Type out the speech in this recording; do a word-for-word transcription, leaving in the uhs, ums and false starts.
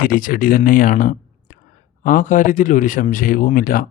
തിരിച്ചടി തന്നെയാണ്. ആ കാര്യത്തിൽ ഒരു സംശയവുമില്ല.